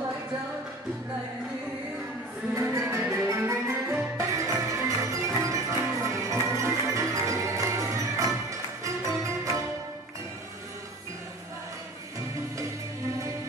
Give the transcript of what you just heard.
(no speech)